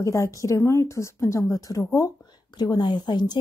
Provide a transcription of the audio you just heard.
여기다 기름을 2스푼 정도 두르고 그리고 나서 이제.